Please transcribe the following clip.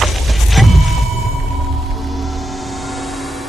(no speech)